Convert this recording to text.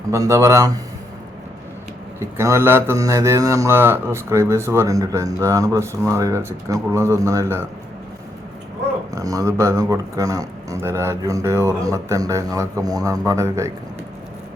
അപ്പം എന്താ പറയുക, ചിക്കൻ വല്ലാത്ത തിന്നതേന്ന് നമ്മളെ സബ്സ്ക്രൈബേഴ്സ് പറയുന്നുണ്ട്. എന്താണ് പ്രശ്നം അറിയില്ല. ചിക്കൻ ഫുള്ളും തിന്നണില്ല. നമ്മളത് പലതും കൊടുക്കണം. എന്താ രാജുണ്ട്, ഉറുമത്തുണ്ട്, നിങ്ങളൊക്കെ മൂന്നാം പാടെ കഴിക്കണം.